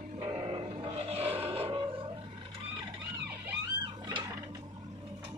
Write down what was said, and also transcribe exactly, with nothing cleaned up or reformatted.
(no speech)